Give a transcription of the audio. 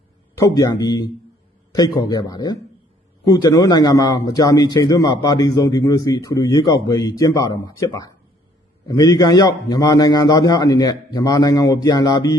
ထုတ်ပြန်ပြီး ဖိတ်ခေါ်ခဲ့ပါတယ်။ ခုကျွန်တော်တို့နိုင်ငံမှာ မကြာမီချိန်တွင်းမှာ ပါတီစုံဒီမိုကရေစီအထွေထွေရွေးကောက်ပွဲကြီး ကျင်းပတော့မှာဖြစ်ပါတယ်။ အမေရိကန်ရောက်မြန်မာနိုင်ငံသားများအနေနဲ့ မြန်မာနိုင်ငံကိုပြန်လာပြီး